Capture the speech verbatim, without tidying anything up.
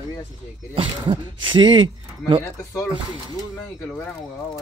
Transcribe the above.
Si se quería quedar aquí. Sí. Imagínate solo sin luz, man, y que lo hubieran ahogado.